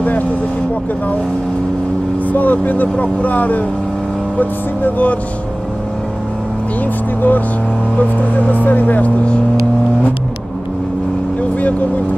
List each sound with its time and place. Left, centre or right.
2.2 s speech: left
7.2 s speech: left